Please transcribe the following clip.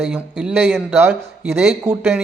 இல்லையென்றால் இதே கூட்டணி.